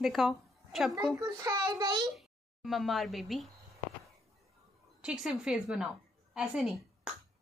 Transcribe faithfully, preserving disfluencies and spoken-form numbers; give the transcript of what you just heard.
दिखाओ सबको। कुछ है नहीं। मम्मा और बेबी। ठीक से फेस बनाओ, ऐसे नहीं।